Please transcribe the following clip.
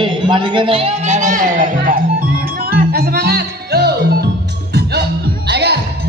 Mari kita. Ayo, semangat. Yo. Yo, ayo.